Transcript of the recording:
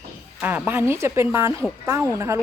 บานนี้จะเป็นบาน6เต้านะคะ